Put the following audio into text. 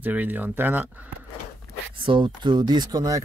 The radio antenna. So to disconnect